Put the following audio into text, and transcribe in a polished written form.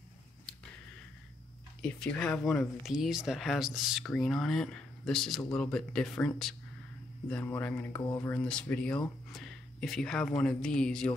If you have one of these that has the screen on it, this is a little bit different than what I'm going to go over in this video. If you have one of these, you'll